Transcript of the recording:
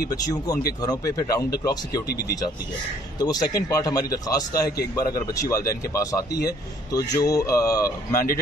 बच्चियों को उनके घरों पे फिर round the clock security भी दी जाती है। तो वो सेकंड पार्ट हमारी दरख्वास्त का है कि एक बार अगर बच्ची वालिदैन के पास आती है तो जो मैंडेटेड।